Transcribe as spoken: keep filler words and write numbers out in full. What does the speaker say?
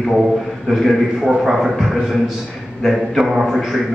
There's gonna be for-profit prisons that don't offer treatment.